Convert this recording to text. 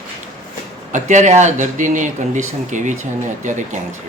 અત્યારે આ દર્દીની કન્ડિશન કેવી છે અને અત્યારે ક્યાં છે?